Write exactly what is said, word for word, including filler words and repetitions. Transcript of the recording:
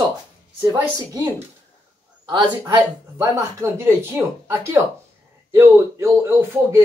Ó, você vai seguindo, as, vai marcando direitinho. Aqui, ó, eu, eu, eu foguei.